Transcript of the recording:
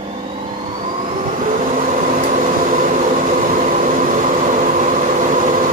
(no speech)